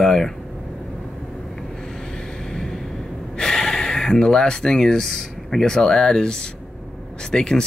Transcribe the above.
And the last thing is, I guess I'll add, is stay